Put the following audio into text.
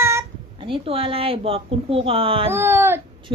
อันนี้ตัวอะไรบอกคุณครูก่อน อูด